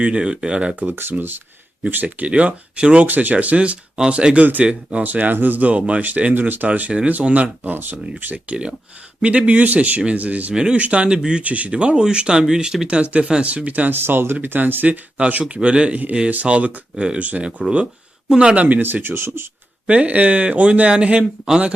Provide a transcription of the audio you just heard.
Büyüyle alakalı kısmınız yüksek geliyor. İşte Rogue seçersiniz. Ondan sonra agility, ondan sonra yani hızlı olma, işte endurance tarzı şeyleriniz, onlar ondan sonra yüksek geliyor. Bir de büyü seçmenize izin veriyor. 3 tane de büyü çeşidi var. O 3 tane büyünün işte bir tanesi defensive, bir tanesi saldırı, bir tanesi daha çok böyle sağlık üzerine kurulu. Bunlardan birini seçiyorsunuz. Ve oyunda yani hem ana